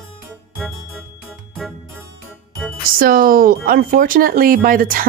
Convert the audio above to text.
So unfortunately, by the time